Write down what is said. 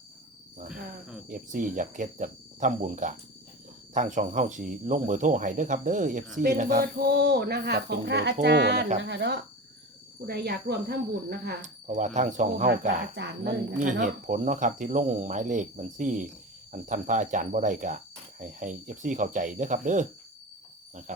ค่ะ FC อยากเฮ็ดอยากทำบุญกะทางช่องเฮาสิลงเบอร์โทรให้เด้อครับเด้อ FC เป็น นะครับ เบอร์โทรนะคะ ครับ ของพระอาจารย์ เป็นเบอร์โทรนะครับ นะคะเนาะผู้ใดอยากร่วมทำบุญนะคะ เพราะว่าทางช่องเฮากะ โทรหาพระอาจารย์เลย มันมี นะคะเนาะ เหตุผลเนาะครับ ที่ลงหมายเลขบัญชีอันท่านพระอาจารย์บ่ได้กะให้ FC เข้าใจเด้อครับเด้อนะครับ